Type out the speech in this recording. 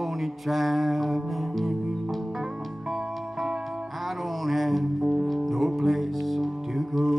Traveling. I don't have no place to go.